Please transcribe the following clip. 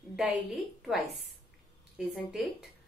Daily twice, isn't it?